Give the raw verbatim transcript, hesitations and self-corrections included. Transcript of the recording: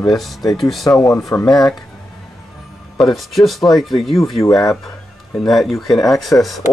They do sell one for Mac, but it's just like the YouView app in that you can access